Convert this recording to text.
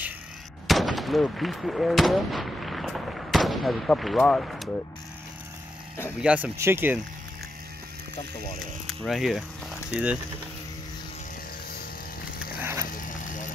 Little beachy area. Has a couple rocks, but we got some chicken. Dump the water right here. See this?